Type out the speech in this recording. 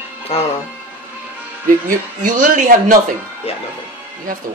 I don't know. You literally have nothing. Yeah, nothing. You have to.